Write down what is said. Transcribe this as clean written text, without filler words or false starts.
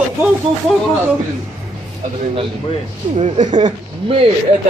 Go, go, go, go, go. Адреналин. Мы. Мы это.